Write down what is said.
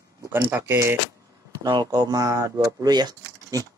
Bukan pakai 0,20 ya. Nih.